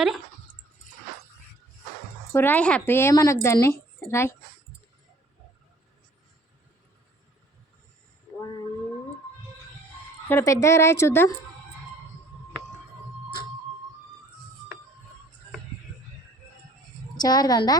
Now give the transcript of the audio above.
Roy happy, ఏమనకు దాన్ని రాయ్. ఇక్కడ పెద్దగా రాయి చూద్దాం. చారుదందా?